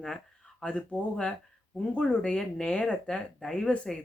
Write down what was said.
அது போக உங்களுடைய நேரத்தை தயவு செய்து.